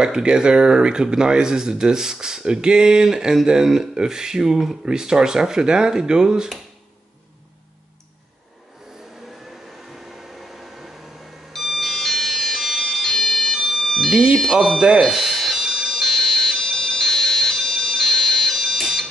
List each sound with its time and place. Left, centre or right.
0.0 s speech: centre
9.9 s microwave oven: centre
11.5 s alarm: centre
14.1 s speech: centre
14.5 s speech: centre
14.8 s speech: centre
15.1 s fire alarm: centre
16.0 s fire alarm: centre